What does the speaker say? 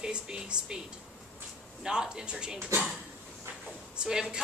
Case B, speed. Not interchangeable. So we have a